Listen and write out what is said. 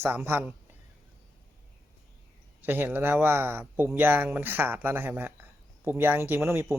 3000 จะเห็นแล้วนะว่าปุ่มยางมันขาดแล้วนะเห็นไหมฮะปุ่มยางจริงๆมันต้องมีปุ่ม